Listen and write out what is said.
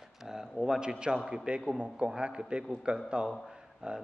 Ua Vaajtswv tsaug kws peb kuj moog koom hab kws peb kuj kawm tau.